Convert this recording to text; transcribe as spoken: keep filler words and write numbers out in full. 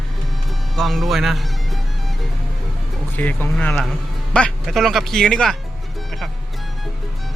กล้องด้วยนะ โอเคกล้องหน้าหลัง ไปไปทดลองขับขี่กันดีกว่า นะครับ